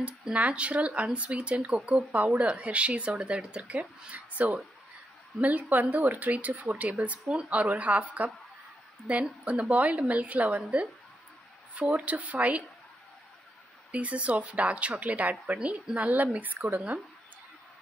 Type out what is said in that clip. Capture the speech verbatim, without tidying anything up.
Natural unsweetened cocoa powder ஹெர்ஷீஸோடது எடுத்திருக்கேன். So milk வந்து ஒரு three to four tablespoon or ஒரு ஹாஃப் கப். தென் அந்த பாயில்டு மில்கில் வந்து four to five pieces of dark chocolate add பண்ணி நல்லா மிக்ஸ் கொடுங்க.